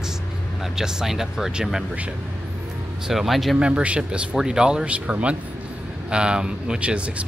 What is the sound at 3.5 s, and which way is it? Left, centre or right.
Speech, centre.